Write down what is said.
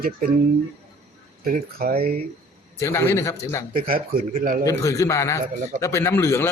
จะเป็นคล้าย เสียงดังนิดนึงครับเสียงดัง เป็นคล้ายผื่นขึ้นแล้ว เป็นผื่นขึ้นมานะ แล้วก็ แล้วเป็นน้ำเหลืองแล้ว